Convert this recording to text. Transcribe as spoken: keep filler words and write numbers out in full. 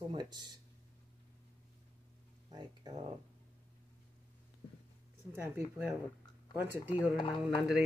So much, like, uh, sometimes people have a bunch of deodorant on under their